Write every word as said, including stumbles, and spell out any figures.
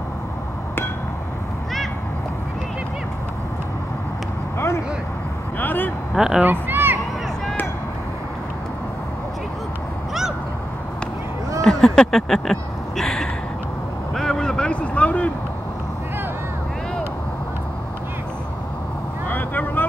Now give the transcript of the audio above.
Turn it. Got it? Uh-oh. Hey, were the bases loaded? No. No. Yes. All right, they were loaded.